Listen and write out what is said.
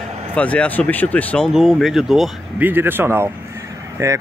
Fazer a substituição do medidor bidirecional.